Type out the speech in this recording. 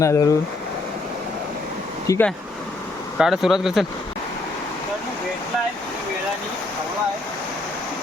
धरून. ठीक आहे, काढ, सुरुवात कर, चल. तर मग भेटला आहे किती वेळाने, हवा आहे.